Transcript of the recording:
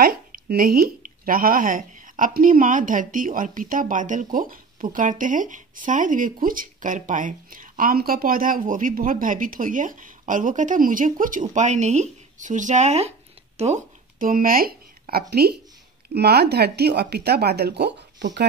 नहीं रहा है। अपनी माँ धरती और पिता बादल को पुकारते हैं, शायद वे कुछ कर पाए। आम का पौधा वो भी बहुत भयभीत हो गया और वो कहता मुझे कुछ उपाय नहीं सूझ रहा है, तो मैं अपनी माँ धरती और पिता बादल को पुकार।